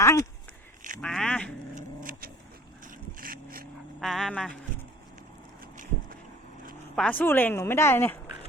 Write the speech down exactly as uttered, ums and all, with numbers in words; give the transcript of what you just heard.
ง มา มามา ป๋าสู้แรงหนูไม่ได้เนี่ย